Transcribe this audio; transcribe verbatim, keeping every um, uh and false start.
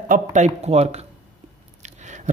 Up type quark.